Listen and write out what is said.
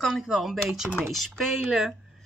Kan ik wel een beetje mee spelen.